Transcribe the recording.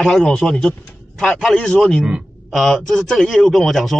他跟我说，你就他的意思说你，这是这个业务跟我讲说。